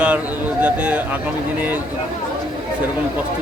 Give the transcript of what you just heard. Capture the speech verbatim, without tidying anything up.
আর যাতে আগামী দিনে সেরকম কষ্ট।